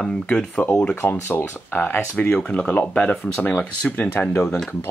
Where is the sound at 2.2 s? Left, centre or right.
Left.